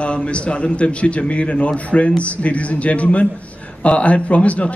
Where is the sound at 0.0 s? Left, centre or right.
Left.